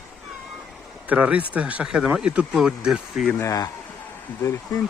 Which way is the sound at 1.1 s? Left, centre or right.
Right.